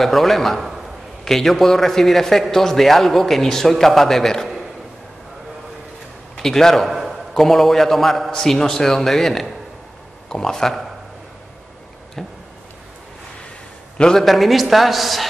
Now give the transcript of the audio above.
Problema, que yo puedo recibir efectos de algo que ni soy capaz de ver. Y claro, ¿cómo lo voy a tomar si no sé de dónde viene? Como azar. ¿Eh? Los deterministas